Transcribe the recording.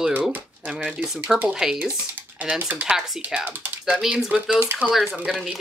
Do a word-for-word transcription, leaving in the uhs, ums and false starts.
Blue. And I'm gonna do some Purple Haze and then some Taxi Cab. That means with those colors, I'm gonna need